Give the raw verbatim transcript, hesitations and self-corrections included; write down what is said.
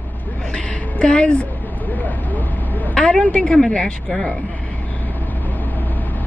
Guys, I don't think I'm a lash girl.